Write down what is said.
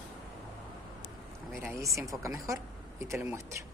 A ver, ahí se enfoca mejor y te lo muestro.